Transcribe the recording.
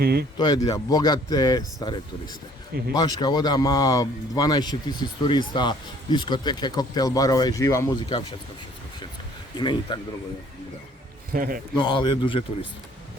To je dla bogate stare turiste. Baška Voda má 12 000 turista, diskoteke, koktel barove, živa muzika, všetko, všetko, všetko. I není tak drogo. No, ale je дуже turistov.